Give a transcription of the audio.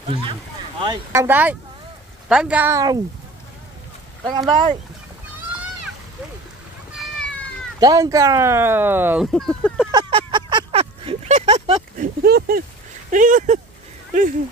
Ông đấy. Tấn công. Tấn công đấy. Tấn công.